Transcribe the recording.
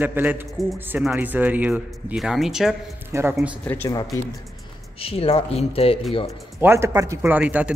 Pe LED cu semnalizări dinamice. Iar acum să trecem rapid și la interior. O altă particularitate.